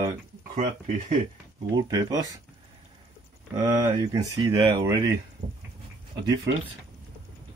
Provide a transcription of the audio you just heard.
Crappy wallpapers. You can see there already a difference.